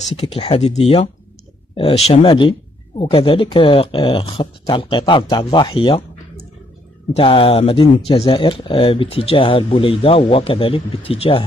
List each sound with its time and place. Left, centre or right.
0.1 s speech: left
7.2 s speech: left